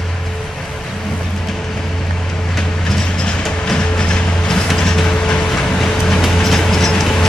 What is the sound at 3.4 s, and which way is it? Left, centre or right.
Music, centre.